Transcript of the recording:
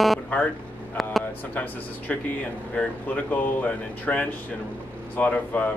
Open heart. Sometimes this is tricky and very political and entrenched, and there's a lot of